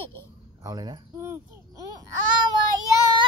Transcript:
เอาเลยนะ เอามาเยอะ